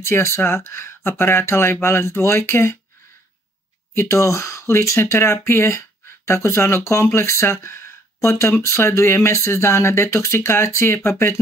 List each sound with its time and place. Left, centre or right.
0.0 s speech: left
3.9 s speech: left